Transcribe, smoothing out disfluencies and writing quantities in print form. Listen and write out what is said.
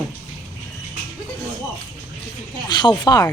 We can just walk if you can. How far?